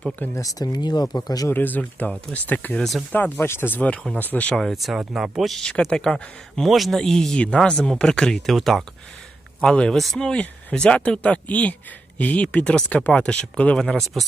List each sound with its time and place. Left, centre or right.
0.3 s speech: left
0.7 s speech: left
1.5 s speech: left
2.7 s speech: centre
3.1 s speech: centre
4.5 s speech: centre
9.6 s speech: centre